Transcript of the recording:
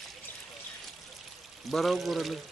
Bara ogorele.